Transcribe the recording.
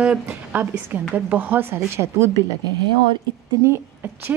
अब इसके अंदर बहुत सारे शहतूत भी लगे हैं और इतने अच्छे।